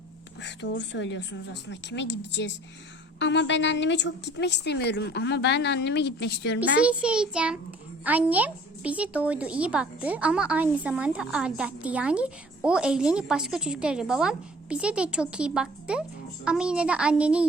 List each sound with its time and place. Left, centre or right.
0.4 s a woman's voice: left
6.7 s speech: centre